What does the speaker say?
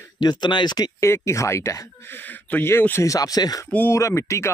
जितना इसकी एक की हाइट है। तो ये उस हिसाब से पूरा मिट्टी का।